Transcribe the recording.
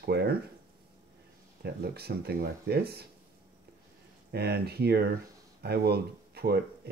Square that looks something like this. And here I will put